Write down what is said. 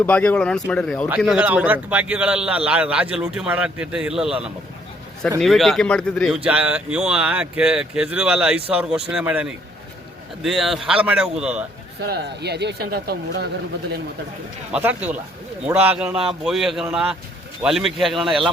ಭಾಗ್ಯಗಳು announce ಮಾಡ್ಯಾರಿ, ಅವ್ರಕ್ಕಿಂತ ಹೆಚ್ಚು ಮಾಡ್ಯಾರ. ಅವರಟ್ಟು ಭಾಗ್ಯಗಳೆಲ್ಲ ರಾಜ್ಯ ಲೂಟಿ ಮಾಡಾಟಿಟ್ಟ ಇಲ್ಲಲ್ಲ ನಮ್ಮದು. ಸರ್, ನೀವೇ ಟೀಕೆ ಮಾಡ್ತಿದ್ರಿ. ಇವ ಕೇಜ್ರಿವಾಲ್ 5,000 ಘೋಷಣೆ ಮಾಡ್ಯಾನ, ಈಗ ಹಾಳು ಮಾಡಿ ಹೋಗುದದ. ಸರ್, ಈ ಅಧಿವೇಶನದಾಗ ತಾವು ಮೂಡ ಹಗರಣ ಬದಲು ಏನು ಮಾತಾಡ್ತೀರಿ? ಮಾತಾಡ್ತೀವಲ್ಲ, ಮೂಡ ಹಗರಣ, ಬೋವಿ ಹಗರಣ, ವಾಲ್ಮೀಕಿ ಹಗರಣ ಎಲ್ಲ.